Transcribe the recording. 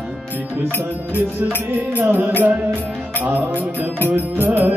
शान्तिको सन्देश दिनलाई आउन बुद्ध।